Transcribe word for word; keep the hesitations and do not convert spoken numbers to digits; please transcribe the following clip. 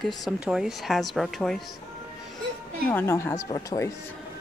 Give some toys, Hasbro toys. I don't want no Hasbro toys.